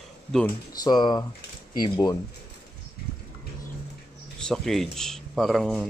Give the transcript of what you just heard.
Dun sa ibon, sa cage, parang.